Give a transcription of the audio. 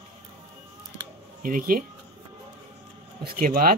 ये देखिए, उसके बाद।